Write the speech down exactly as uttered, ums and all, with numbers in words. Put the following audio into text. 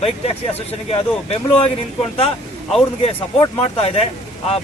Bike taxi ಅಸೋಸಿಯೇಷನ್ಗೆ ಅದು ಬೆಂಬಲವಾಗಿ ನಿಂತ್ಕೊಂತ ಅವ್ರಿಗೆ ಸಪೋರ್ಟ್ ಮಾಡ್ತಾ ಇದೆ. ಆ.